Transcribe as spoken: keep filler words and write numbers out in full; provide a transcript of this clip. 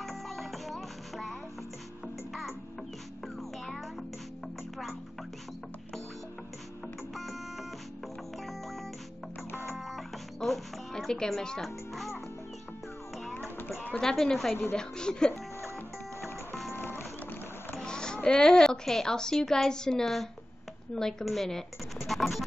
That's how you do it. Left, up, down, right. Oh, I think I messed up. What, what happened if I do that? Okay, I'll see you guys in a, in like a minute.